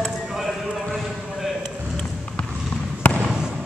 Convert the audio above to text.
You know how to do it already? Go ahead.